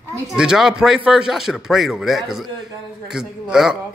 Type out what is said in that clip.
Did y'all pray first? Y'all should have prayed over that. God is good. God is great. Thank you, Lord.